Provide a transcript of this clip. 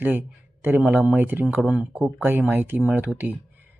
तरी मला मैत्रिणींकडून खूप काही माहिती मिळत होती.